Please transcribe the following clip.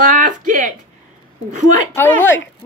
Basket! What? Oh, look!